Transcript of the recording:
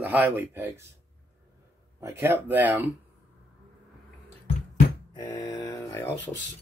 The highway pegs. I kept them. And I also